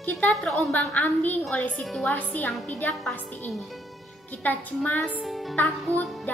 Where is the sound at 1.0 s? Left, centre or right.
Left.